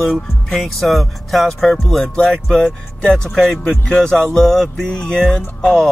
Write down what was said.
Blue, pink, sometimes purple and black, but that's okay because I love being all.